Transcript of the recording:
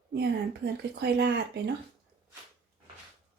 เนี่ยนะเพื่อนค่อยๆราดไปเนาะ